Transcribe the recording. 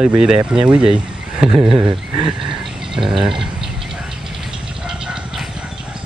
Bị đẹp nha quý vị.